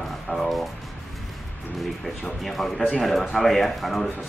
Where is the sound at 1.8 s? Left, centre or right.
Centre.